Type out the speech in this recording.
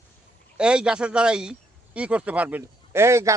এই গাছের দ্বারাই করতে পারবেন। এই গাছ।